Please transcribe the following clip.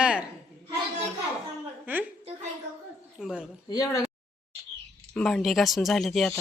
बरोबर. एवढा भांडी घासून झाली ती आता.